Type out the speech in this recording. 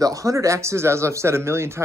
The 100Xs, as I've said a million times,